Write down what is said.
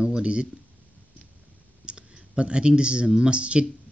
What is it, but I think this is a masjid.